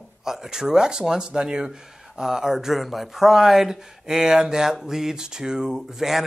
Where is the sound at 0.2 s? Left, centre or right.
Centre.